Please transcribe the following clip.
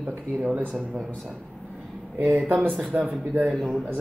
للبكتيريا وليس للفيروسات. تم استخدام في البداية اللي هو.